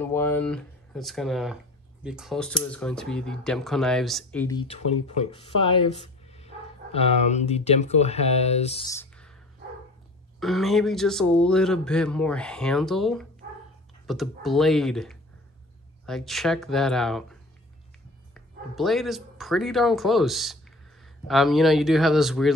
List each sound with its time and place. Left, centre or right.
0.0 s a man's voice: centre
10.4 s a man's voice: centre